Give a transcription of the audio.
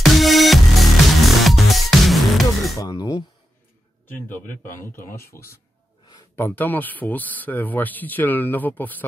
Dzień dobry panu. Dzień dobry panu, Tomasz Fus. Pan Tomasz Fus, właściciel nowo powstałego.